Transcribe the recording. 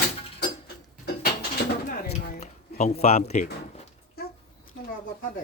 ของฟาร์มเทค มันว่าบ่ทันได้